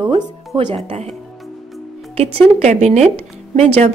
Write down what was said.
Close हो जाता है। किचन कैबिनेट में जब